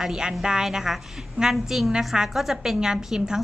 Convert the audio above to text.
อาริอันได้นะคะ งานจริงนะคะก็จะเป็นงานพิมพ์ทั้ง